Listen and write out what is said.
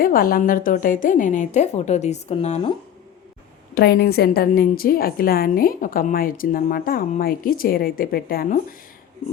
వాళ్ళందరితోటైతే నేనైతే ఫోటో తీసుకున్నాను. Training centre నుంచి అఖిల అని ఒక అమ్మాయి వచ్చిందనమాట. ఆ అమ్మాయికి చీర అయితే పెట్టాను.